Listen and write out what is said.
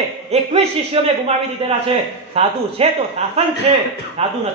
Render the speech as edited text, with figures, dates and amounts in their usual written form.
21 શિષ્યો મેં ગુમાવી દીધેલા છે. સાધુ છે તો શાસન છે, સાધુ.